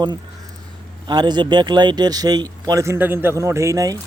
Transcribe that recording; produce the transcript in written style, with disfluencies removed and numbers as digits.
আর এই যে ব্যাকলাইটের সেই পলিথিনটা কিন্তু এখনও ওঠেই নাই।